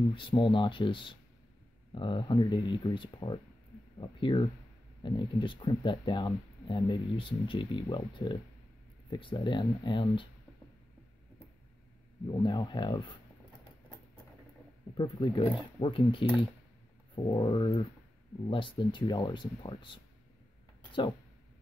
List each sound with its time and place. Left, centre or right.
0.1 s speech: left
12.4 s speech: centre
15.0 s speech: left